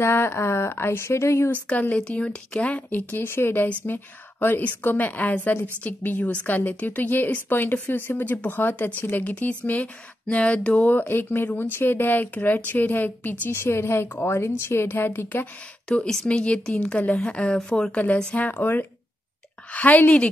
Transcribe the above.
Eye shadow use कर लेती हूँ, ठीक है। एक ये शेड है इसमें और इसको मैं as a lipstick भी यूज़ कर लेती हूँ। तो ये इस point of view से मुझे बहुत अच्छी लगी थी। इसमें दो, एक मेरून शेड है, एक रेड शेड है, एक पीची शेड है, एक ऑरेंज शेड है, ठीक है। तो इसमें ये तीन कलर, फोर कलर्स हैं और हाईली।